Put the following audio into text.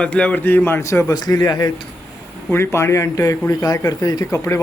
मजल्यावरती माणसं बसलेली आहेत, कुणी पाणी आणतंय, कुणी काय करतंय. इथे कपडे.